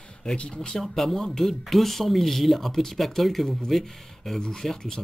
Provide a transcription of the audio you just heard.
qui contient pas moins de 200 000 gils, un petit pactole que vous pouvez vous faire tout simplement.